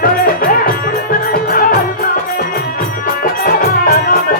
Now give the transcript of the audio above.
(no speech)